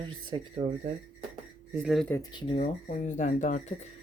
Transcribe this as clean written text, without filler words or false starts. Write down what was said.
Sektörde bizleri de etkiliyor. O yüzden de artık.